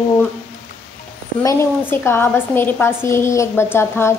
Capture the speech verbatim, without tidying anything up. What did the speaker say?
तो मैंने उनसे कहा बस मेरे पास यही एक बचा था।